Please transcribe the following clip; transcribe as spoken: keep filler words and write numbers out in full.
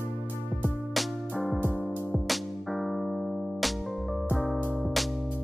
(no speech)